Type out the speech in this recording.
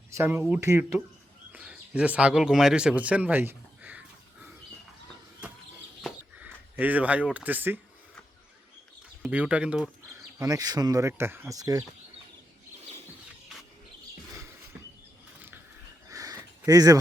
আচ্ছা, আমি উঠি একটু। এই যে ছাগল ঘুমাই রয়েছে, বুঝছেন ভাই। এই যে ভাই উঠতেছি, ভিউটা কিন্তু অনেক সুন্দর একটা আজকে। এই যে।